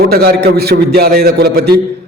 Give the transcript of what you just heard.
ತೋಟಗಾರಿಕಾ ವಿಶ್ವವಿದ್ಯಾಲಯದ ಕುಲಪತಿ.